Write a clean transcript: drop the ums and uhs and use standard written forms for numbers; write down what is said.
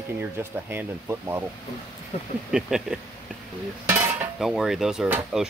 You're just a hand and foot model. Don't worry, those are OSHA.